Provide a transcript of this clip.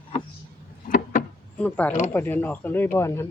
มาปาดของป้าเดือนออกก็เลยบ่อันนั้น